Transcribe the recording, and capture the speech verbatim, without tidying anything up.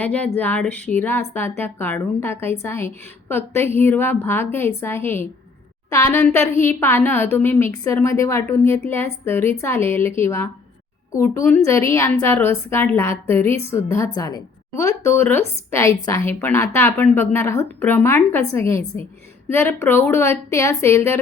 ज्या जाड शिरा असतात त्या काढून टाकायचा आहे, फक्त हिरवा भाग घ्यायचा आहे. त्यानंतर ही पानं तुम्ही मिक्सरमध्ये वाटून घेतल्यास तरी चालेल किंवा कुटून जरी यांचा रस काढला तरीसुद्धा चालेल व तो रस प्यायचा आहे. पण आता आपण बघणार आहोत प्रमाण कसं घ्यायचं आहे. जर प्रौढ व्यक्ती असेल तर.